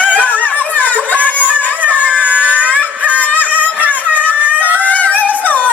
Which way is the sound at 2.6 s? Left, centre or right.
Left.